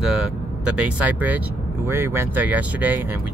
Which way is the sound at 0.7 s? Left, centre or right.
Centre.